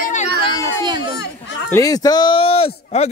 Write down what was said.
¿Listos?